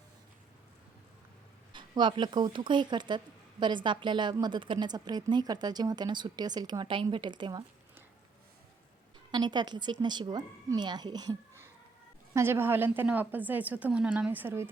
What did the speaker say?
व आपलं कौतुकही करतात. बरेचदा आपल्याला मदत करण्याचा प्रयत्नही करतात, जेव्हा त्यांना सुट्टी असेल किंवा टाईम भेटेल तेव्हा. आणि त्यातलीच एक नशीबवान मी आहे. माझ्या भावाला आणि त्यांना वापस जायचं होतं, म्हणून आम्ही सर्व इथे.